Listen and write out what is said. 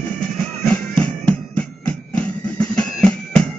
(no speech)